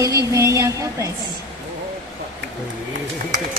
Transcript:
Ele vem e acontece.